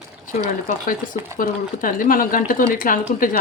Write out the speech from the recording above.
చూడండి పప్పు అయితే సూపర్ ఉడుకుతుంది. మనం గంటతో ఇట్లా అనుకుంటే.